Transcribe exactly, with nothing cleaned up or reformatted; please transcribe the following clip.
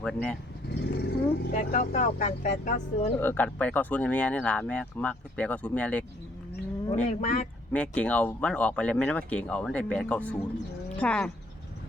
เพิ่นเนี่ย แปดเก้าเก้ากันแปดเก้าศูนย์ เออกัดไปเก้าศูนย์ให้แม่นี่ล่ะแม่มักแปดเก้าศูนย์แม่เล็ก เลขมาก แม่เก่งเอามันออกไปแล้วแม่นว่าเก่งเอามันได้แปดเก้าศูนย์ ค่ะ